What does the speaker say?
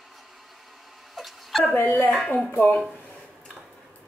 La pelle un po'